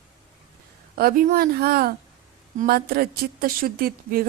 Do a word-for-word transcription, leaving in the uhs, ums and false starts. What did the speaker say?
अभिमान हा मात्र चित्तशुद्धीत बिघाड.